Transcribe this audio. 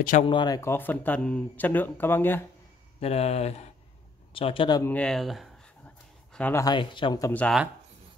Trong loa này có phân tần chất lượng các bác nhé. Đây là cho chất âm nghe khá là hay trong tầm giá.